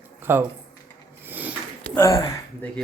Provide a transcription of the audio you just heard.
খাও। দেখি।